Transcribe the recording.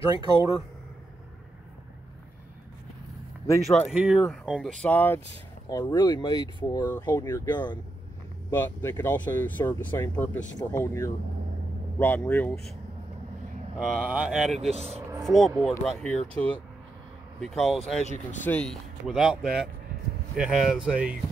Drink holder. These right here on the sides are really made for holding your gun, but they could also serve the same purpose for holding your rod and reels. I added this floorboard right here to it because, as you can see, without that, it has a